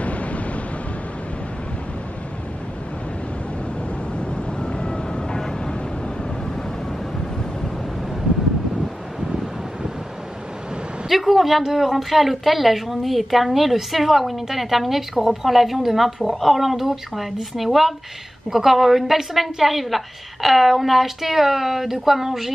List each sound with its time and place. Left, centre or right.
0.0 s vehicle: left
4.1 s vehicle: left
11.1 s speech: centre